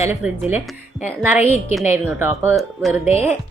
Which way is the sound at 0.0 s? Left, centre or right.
Centre.